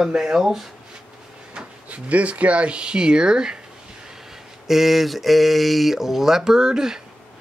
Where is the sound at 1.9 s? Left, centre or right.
Right.